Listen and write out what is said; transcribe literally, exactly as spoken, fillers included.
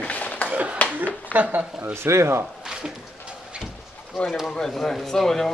سريها. وين يا أبو عبيد؟ صور يا.